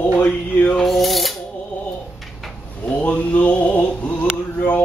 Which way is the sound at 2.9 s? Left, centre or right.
Centre.